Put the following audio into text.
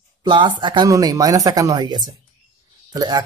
Plus 51 নেই, minus 51 হয়ে গেছে। তাহলে।